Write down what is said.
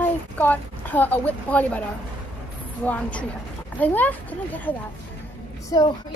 I got her a whipped body butter from Treehut. I was like, well, can I get her that? So.